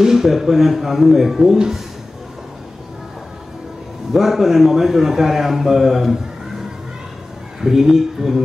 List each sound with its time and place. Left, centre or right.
0.0 s a man's voice: centre
4.1 s a man's voice: centre
7.6 s speech: centre